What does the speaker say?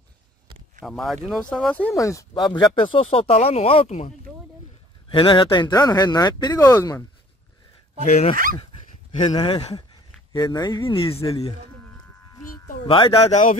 Amarra de novo esse negócio aí, mano. Já pensou soltar lá no alto, mano? Renan já tá entrando? Renan é perigoso, mano. Renan e Vinícius ali. Vitor. Vai, dá.